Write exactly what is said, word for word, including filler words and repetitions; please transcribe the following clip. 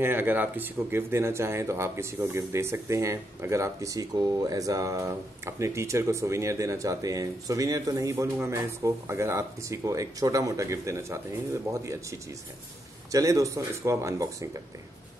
अगर आप किसी को गिफ्ट देना चाहें तो आप किसी को गिफ्ट दे सकते हैं। अगर आप किसी को एज आ अपने टीचर को सोवेनियर देना चाहते हैं, सोवेनियर तो नहीं बोलूँगा मैं इसको, अगर आप किसी को एक छोटा मोटा गिफ्ट देना चाहते हैं तो बहुत ही अच्छी चीज़ है। चलें दोस्तों, इसको अब अनबॉक्सिंग करते हैं।